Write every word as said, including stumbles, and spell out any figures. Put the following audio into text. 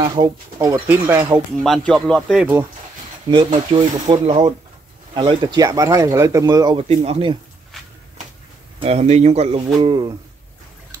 ហូបអូវ៉ាទីនតែហូបមិនបានជាប់លាប់ទេព្រោះងើបមកជួយប្រពន្ធរហូតឥឡូវត្រជាក់បាត់ហើយឥឡូវទៅមើលអូវ៉ាទីនអស់គ្នានេះខ្ញុំគាត់រវល់។